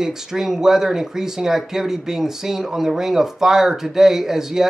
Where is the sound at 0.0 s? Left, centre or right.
Centre.